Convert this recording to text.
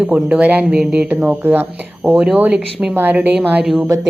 കൊണ്ടുവരാൻ വേണ്ടിയിട്ട് നോക്കുക. ഓരോ ലക്ഷ്മിമാരുടെയും ആ രൂപത്തെ.